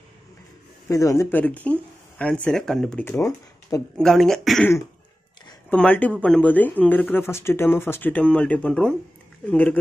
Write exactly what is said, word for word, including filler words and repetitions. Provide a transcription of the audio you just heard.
இப்போ இது வந்து பெருக்கி ஆன்சரை கண்டுபிடிக்கிறோம். இப்போ கவனிங்க, இப்போ மல்டிபிள் பண்ணும்போது இங்கே இருக்கிற first term first term multiple பண்ணுறோம், இங்கே இருக்கிற.